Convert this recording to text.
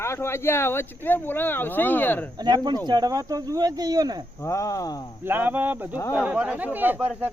8 વાગ્યા, હવે ચીટલે બોલાવે આવશે યાર. અને પણ ચડવા તો જુએ કે ઈયો ને. હા. લાવા બધું કરે. મને શું ખબર છે?